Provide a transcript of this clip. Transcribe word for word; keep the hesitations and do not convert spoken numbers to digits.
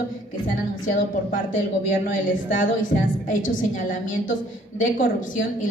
Que se han anunciado por parte del gobierno del estado y se han hecho señalamientos de corrupción y